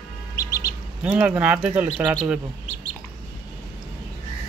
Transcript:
কেমন লাগবে না? হাত দিয়ে তোলে তোর হাতে দেবো।